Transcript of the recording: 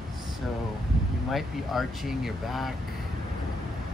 So you might be arching your back.